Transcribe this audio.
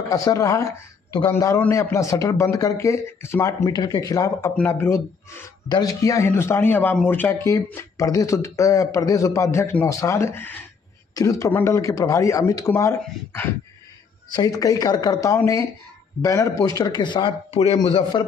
असर रहा। दुकानदारों ने अपना शटर बंद करके स्मार्ट मीटर के खिलाफ अपना विरोध दर्ज किया। हिंदुस्तानी अवाम मोर्चा के प्रदेश उपाध्यक्ष नौशाद, तिरहुत प्रमंडल के प्रभारी अमित कुमार सहित कई कार्यकर्ताओं ने बैनर पोस्टर के साथ पूरे मुजफ्फरपुर।